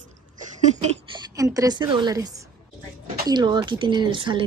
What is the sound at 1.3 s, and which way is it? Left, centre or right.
Speech, centre.